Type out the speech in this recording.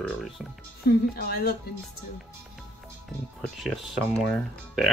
Real reason. Oh, I love pins too. Put you somewhere there.